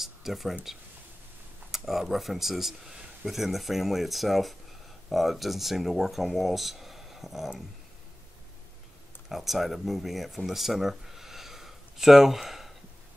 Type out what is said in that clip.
Different references within the family itself. It doesn't seem to work on walls outside of moving it from the center. So.